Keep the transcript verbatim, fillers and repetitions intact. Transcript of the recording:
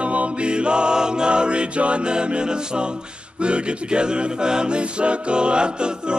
Won't be long, I'll rejoin them in a song. We'll get together in a family circle at the throne.